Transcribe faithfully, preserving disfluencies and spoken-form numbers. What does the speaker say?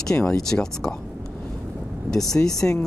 試験はいちがつか。で、推薦。